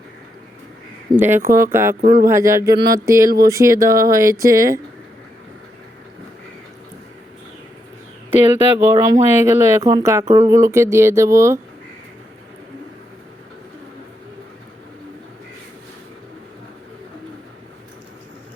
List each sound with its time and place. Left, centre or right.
1.1 s speech: centre
2.0 s speech: right
2.2 s speech: centre
8.8 s speech: centre